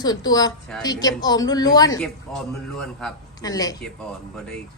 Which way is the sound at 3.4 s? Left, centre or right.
Centre.